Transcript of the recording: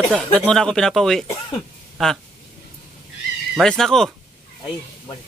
Ba't mo na ako pinapauwi? Ha? Malis na ako. Ay, umalis.